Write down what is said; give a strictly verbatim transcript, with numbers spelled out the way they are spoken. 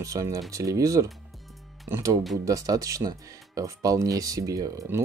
С вами, наверное, телевизор. Этого будет достаточно, вполне себе. Ну,